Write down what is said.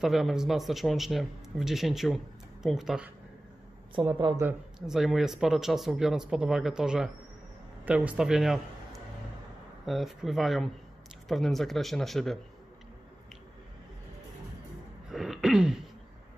Ustawiamy wzmacniacz łącznie w 10 punktach, co naprawdę zajmuje sporo czasu, biorąc pod uwagę to, że te ustawienia wpływają w pewnym zakresie na siebie.